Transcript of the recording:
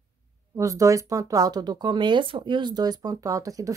Os dois pontos altos do começo e os dois pontos altos aqui do